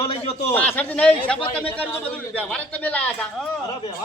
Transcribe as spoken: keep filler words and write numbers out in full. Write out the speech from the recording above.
લઈ ગયો તો. પાછળથી નહીં, હિસાબ જ તમે કર્યો તો બધું વ્યવહાર જ તમે લાયા હતા. અરે વ્યવહાર.